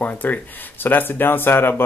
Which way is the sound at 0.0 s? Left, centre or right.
Left.